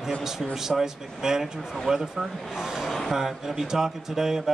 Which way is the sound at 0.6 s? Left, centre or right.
Centre.